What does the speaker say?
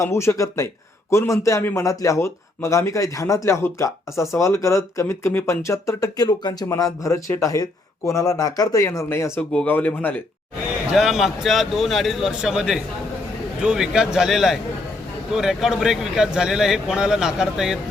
थांबवू शकत नाही. कोण म्हणतंय आम्ही मनातले आहोत, मग आम्ही काही ध्यानातले आहोत का, असा सवाल करत कमीत कमी 75% लोकांच्या मनात भरत शेठ आहेत, कोणाला नाकारता येणार नाही, असं गोगावले म्हणाले. ज्या मागच्या 2-2.5 वर्षामध्ये जो विकास झालेला आहे तो रेकॉर्ड ब्रेक विकास झालेला आहे, हे कोणाला नाकारता येत.